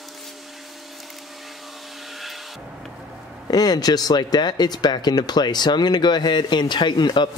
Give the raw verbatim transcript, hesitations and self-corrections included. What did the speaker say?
And just like that, it's back into place. So I'm gonna go ahead and tighten up